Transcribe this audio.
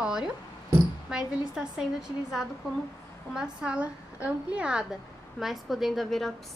Mas ele está sendo utilizado como uma sala ampliada, mas podendo haver a